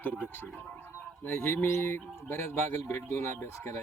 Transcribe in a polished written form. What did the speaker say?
उत्तर दक्षिण लावायचं? नाही, हे मी बऱ्याच बागेला भेट देऊन अभ्यास केला.